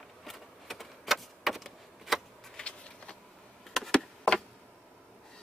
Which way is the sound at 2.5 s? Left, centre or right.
Centre.